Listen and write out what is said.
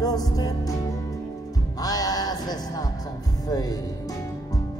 Dusted, my eyes, they start to fade.